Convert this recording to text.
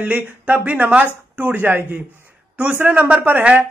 ली तब भी नमाज टूट जाएगी। दूसरे नंबर पर है।